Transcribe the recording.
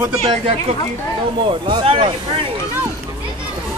Put the bag down, Cookie. No more. Last one.